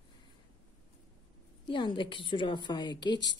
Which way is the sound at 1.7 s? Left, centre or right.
Centre.